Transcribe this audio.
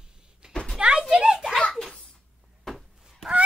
I didn't.